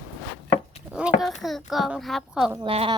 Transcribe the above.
นี่ก็คือกองทัพของเรา